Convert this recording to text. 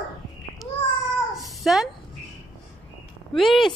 Sun? Where is